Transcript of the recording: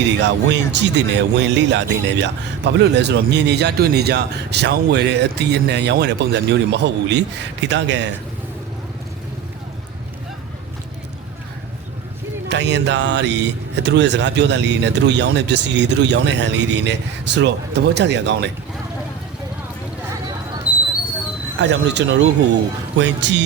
တွေကဝင်ကြည့်တဲ့နယ်ဝင်လေ့လာတဲ့နယ်ဗျ။ဘာဖြစ်လို့လဲဆိုတော့မြင်နေကြတွေ့နေကြရောင်းဝယ်တဲ့အသီးအနှံရောင်းဝယ်တဲ့ပုံစံမျိုးတွေမဟုတ်ဘူးလေ။ဒေသခံတိုင်းရင်းသားတွေသူတို့ရဲ့စကားပြောတန်လေးတွေနဲ့သူတို့ရောင်းတဲ့ပစ္စည်းတွေသူတို့ရောင်းတဲ့ဟန်လေးတွေနဲ့ဆိုတော့သဘောကျစရာကောင်းတယ်။အဲကြောင့်မလို့ကျွန်တော်တို့ဟိုဝင်ကြည့်။